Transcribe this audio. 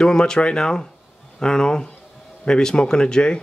Doing much right now. I don't know. Maybe smoking a J.